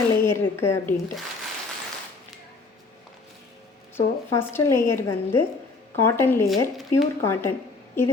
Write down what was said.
Layer இருக்குது அப்படின்ட்டு. So first layer வந்து cotton layer, pure cotton. இது.